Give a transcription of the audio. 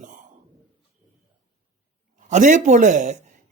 அதே போல.